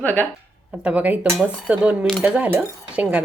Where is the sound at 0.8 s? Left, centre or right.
Right.